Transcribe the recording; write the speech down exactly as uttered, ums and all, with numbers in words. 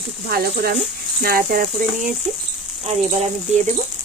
ভালো করে আমি নাড়াচাড়া করে নিয়েছি। আর এবার আমি দিয়ে দেবো।